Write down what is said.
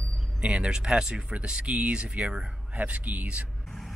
And there's a passage for the skis if you ever have skis.